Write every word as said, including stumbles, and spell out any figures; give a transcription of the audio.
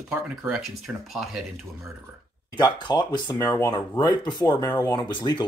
Department of Corrections turn a pothead into a murderer? He got caught with some marijuana right before marijuana was legal.